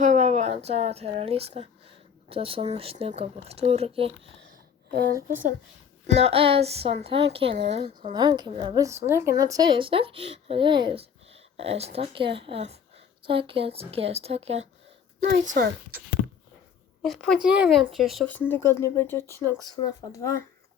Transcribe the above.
Chyba była cała ta lista. To są już tylko powtórki. No S są takie, no S są takie, no B są takie, no C jest takie, no D jest S takie, F takie, G jest takie. No i co? I później nie wiem, czy jeszcze w tym tygodniu będzie odcinek z FNAFa 2.